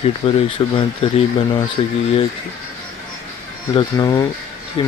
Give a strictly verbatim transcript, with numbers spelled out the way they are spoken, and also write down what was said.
Wicket पर एक सौ बहत्तर ही बना सकी है। लखनऊ की।